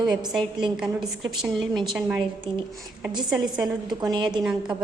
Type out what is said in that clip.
Website ಲಿಂಕನ್ನು ಡಿಸ್ಕ್ರಿಪ್ಷನಲ್ಲಿ mention ಮಾಡಿರ್ತೀನಿ. ಅರ್ಜಿ ಸಲ್ಲಿಸಲು ಕೊನೆಯ ದಿನಾಂಕ.